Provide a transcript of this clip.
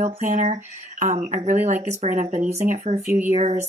Planner. I really like this brand. I've been using it for a few years.